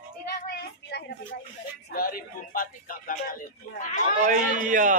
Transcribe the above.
2004 gak bakal itu. Oh iya.